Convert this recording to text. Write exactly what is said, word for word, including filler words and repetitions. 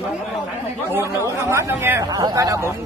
Buồn là uống không hết đâu nha. Uống tới đau bụng.